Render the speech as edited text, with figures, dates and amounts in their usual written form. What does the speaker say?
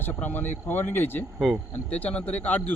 अशाप्रमाणे एक फवारणी घ्यायची आणि त्याच्यानंतर एक 8 दिवस.